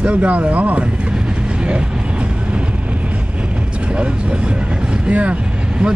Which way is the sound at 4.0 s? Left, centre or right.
Right.